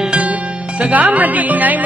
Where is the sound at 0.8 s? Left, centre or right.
Right.